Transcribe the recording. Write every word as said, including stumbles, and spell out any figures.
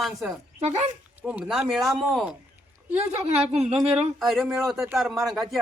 છે. ચોકન? કુંભના મેળામાં. એ ચોકન આ કુંભનો મેરો? અરે મેળો તો તાર મારા ગાથી.